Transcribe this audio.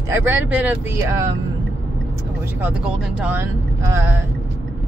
I read a bit of the, what would you call it, the Golden Dawn.